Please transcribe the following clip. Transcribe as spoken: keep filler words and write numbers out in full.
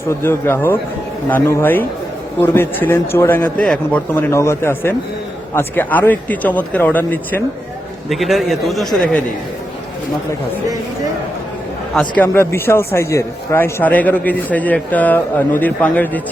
শ্রদ্ধেয় গ্রাহক নানু ভাই পূর্বে ছিলেন চুয়াডাঙ্গাতে, এখন বর্তমানে নওগাঁতে আছেন। আজকে আরো একটি চমৎকার অর্ডার নিচ্ছেন। দেখি এটা ইয়ে ওজন দেখাই দিই, মাছ লেখা আছে। আজকে আমরা বিশাল সাইজের প্রায় সাড়ে এগারো কেজি সাইজের একটা আহ, নদীর পাঙ্গাস দিচ্ছি।